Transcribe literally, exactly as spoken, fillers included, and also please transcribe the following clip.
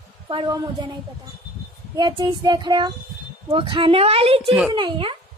पर वो मुझे नहीं पता। ये चीज देख रहे हो, वो खाने वाली चीज नहीं है।